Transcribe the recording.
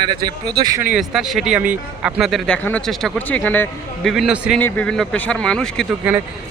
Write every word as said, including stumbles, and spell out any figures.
যে প্রদর্শনীয় স্থান সেটি আমি আপনাদের দেখানোর চেষ্টা করছি। এখানে বিভিন্ন শ্রেণীর বিভিন্ন পেশার মানুষ কিন্তু এখানে।